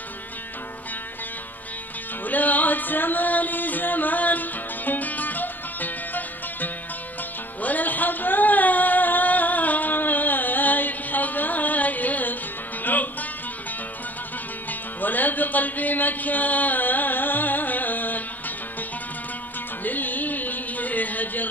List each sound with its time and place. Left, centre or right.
2.2 s music: left
7.6 s a sound: left
12.8 s music: left
14.7 s music: left
19.8 s music: left